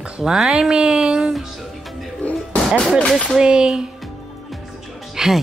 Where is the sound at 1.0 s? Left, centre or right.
Right.